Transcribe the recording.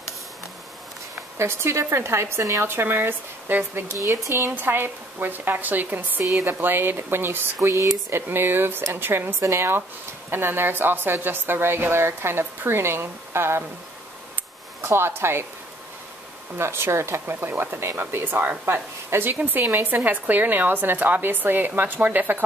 There's two different types of nail trimmers. There's the guillotine type, which actually you can see the blade, when you squeeze, it moves and trims the nail. And then there's also just the regular kind of pruning claw type. I'm not sure technically what the name of these are, but as you can see, Mason has clear nails, and it's obviously much more difficult.